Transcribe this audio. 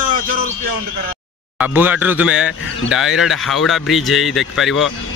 ବାବୁଘାଟରୁ ତୁମେ direct Howrah bridge ହେଇ ଦେଖିପାରିବ।